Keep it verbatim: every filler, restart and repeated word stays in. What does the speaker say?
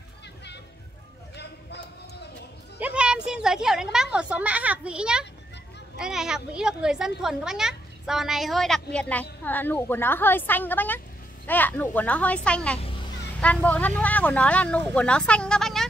Tiếp theo em xin giới thiệu đến các bác một số mã hạc vĩ nhá. Đây này, hạc vĩ được người dân thuần các bác nhá. Giò này hơi đặc biệt này, nụ của nó hơi xanh các bác nhá. Đây ạ, nụ của nó hơi xanh này. Toàn bộ thân hoa của nó là nụ của nó xanh các bác nhá.